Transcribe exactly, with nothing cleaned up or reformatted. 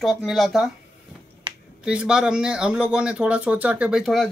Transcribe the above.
Stock मिला था। तो इस बार हमने हम लोगों ने थोड़ा सोचा कि भाई थोड़ा।